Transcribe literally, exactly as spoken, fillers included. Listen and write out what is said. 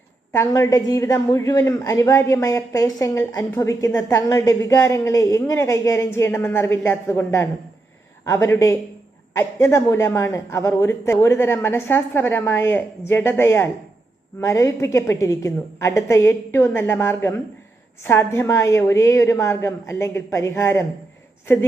തങ്ങളുടെ ജീവിതം മുഴുവനും അനിവാര്യമായ ക്ലേശങ്ങൾ അനുഭവിക്കുന്ന തങ്ങളുടെ വികാരങ്ങളെ എങ്ങനെ കൈകാര്യം ചെയ്യണമെന്നറിവില്ലാത്തത് കൊണ്ടാണ്. അവരുടെ അജ്ഞത മൂലമാണ് അവർ ഒരു ഒരുതരം മനഃശാസ്ത്രപരമായ ജഡതയാൽ മരവിപ്പിക്കപ്പെട്ടിരിക്കുന്നു. അടുത്ത ഏറ്റവും നല്ല മാർഗം, സാധ്യമായ ഒരേയൊരു മാർഗം അല്ലെങ്കിൽ പരിഹാരം സ്ഥിതി.